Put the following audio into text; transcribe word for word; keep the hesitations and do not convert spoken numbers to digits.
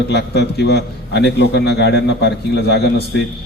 लागतात किंवा अनेक लोकांना गाड्यांना पार्किंगला जागा नसते.